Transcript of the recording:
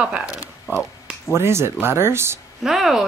Pattern. Oh, what is it? Letters? No,